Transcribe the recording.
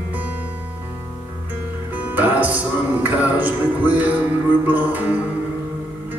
By some cosmic wind we're blown.